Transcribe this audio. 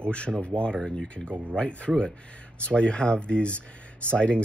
Ocean of water, and you can go right through it. That's why you have these sightings.